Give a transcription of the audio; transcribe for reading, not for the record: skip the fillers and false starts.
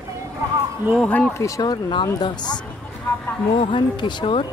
மோகன் கிஷோர் நாம்தாஸ். மோகன் கிஷோர்.